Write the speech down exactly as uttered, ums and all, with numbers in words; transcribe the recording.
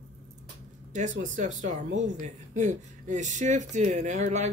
That's when stuff started moving and shifting, and her life.